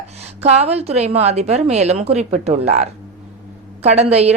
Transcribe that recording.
காவல்துறை மா அதிபர் மேலும் குறிப்பிட்டுள்ளார். கடந்த